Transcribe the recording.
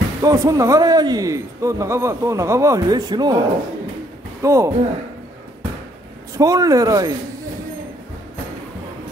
또 손 나가라야지. 또 나가봐, 또 나가봐. 왜 쉬노? 또 손을 내라.